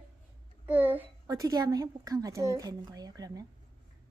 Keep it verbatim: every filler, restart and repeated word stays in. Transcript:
그 어떻게 하면 행복한 가정이 되는 거예요, 그러면?